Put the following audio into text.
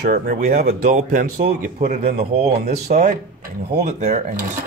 Sharpener. We have a dull pencil. You put it in the hole on this side and you hold it there and you